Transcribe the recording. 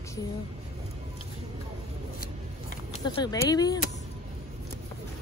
Cute. Is that for babies?